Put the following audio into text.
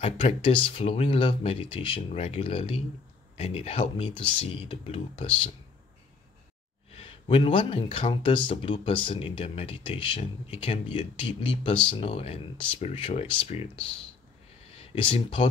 I practiced flowing love meditation regularly, and it helped me to see the blue person. When one encounters the blue person in their meditation, it can be a deeply personal and spiritual experience. It's important.